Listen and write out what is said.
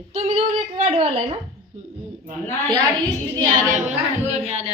तुम्ही दोघे एका गाडीवाला आहे ना? गाडी. आल्या.